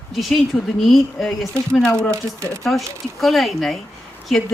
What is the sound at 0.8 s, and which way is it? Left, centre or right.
A woman's voice, centre.